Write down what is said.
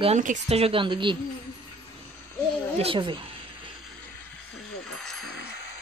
O que que você tá jogando, Gui? Deixa eu ver.